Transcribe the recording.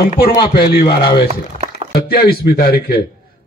ધરમપુરમાં પહેલી વાર આવે છે. 27મી તારીખે.